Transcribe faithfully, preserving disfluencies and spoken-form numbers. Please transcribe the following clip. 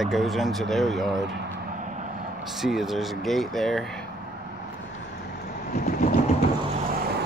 That goes into their yard. See, there's a gate there.